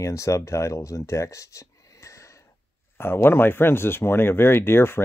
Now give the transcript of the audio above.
In subtitles and texts. One of my friends this morning, a very dear friend,